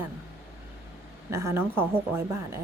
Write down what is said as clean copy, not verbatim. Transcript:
กัน นะคะ น้องขอ600 บาท